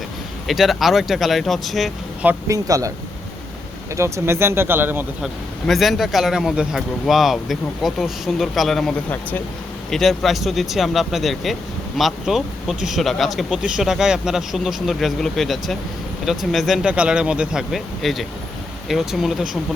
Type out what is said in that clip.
এটার আরও একটা কালার, এটা হচ্ছে hot pink colour, এটা হচ্ছে মেজেন্টা কালারের মধ্যে থাকবে, মেজেন্টা কালারের মধ্যে থাকবে। ওয়াও, দেখুন কত সুন্দর কালারের মধ্যে থাকছে। এটার প্রাইসটা দিচ্ছি আমরা আপনাদেরকে মাত্র 2500 টাকা। আজকে 2500 টাকায় আপনারা সুন্দর সুন্দর ড্রেসগুলো পেয়ে যাচ্ছেন। এটা হচ্ছে মেজেন্টা কালারের মধ্যে থাকবে। এই যে এই হচ্ছে মূলত সম্পূর্ণ।